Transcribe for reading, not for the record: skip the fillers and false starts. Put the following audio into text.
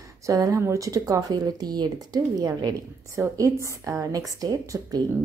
So அதெல்லாம் முடிச்சுட்டு காஃபியில் tea எடுத்துகிட்டு we are ready. So it's next day trip cleaning.